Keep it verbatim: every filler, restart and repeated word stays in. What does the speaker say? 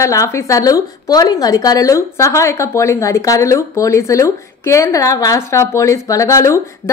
ఆఫీసర్లు, పోలింగ్ అధికారులు, సహాయక పోలింగ్ అధికారులు, పోలీసులు, కేంద్ర రాష్ట్ర పోలీస్ బలగాలు.